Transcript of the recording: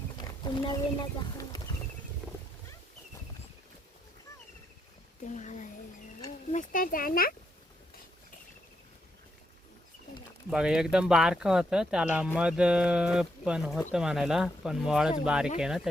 मस्त जाना. बघा, एकदम बारकं होतं, त्याला मध पण होतं म्हणायला, पण मोळच बारीक आहे ना.